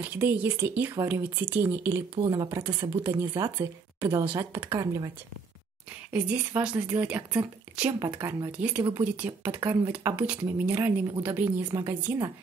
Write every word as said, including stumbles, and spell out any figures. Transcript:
Орхидеи, если их во время цветения или полного процесса бутонизации продолжать подкармливать. Здесь важно сделать акцент, чем подкармливать. Если вы будете подкармливать обычными минеральными удобрениями из магазина,